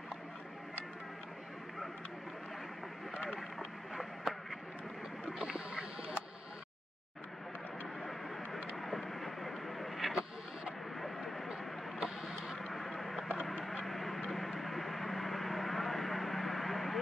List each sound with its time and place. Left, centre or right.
3.3 s boat: centre
5.4 s boat: right
8.0 s vehicle: centre
12.0 s vehicle: centre
12.7 s a sound: centre
13.8 s vehicle: centre
14.3 s a sound: centre